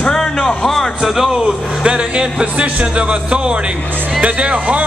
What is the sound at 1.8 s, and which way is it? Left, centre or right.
Music, centre.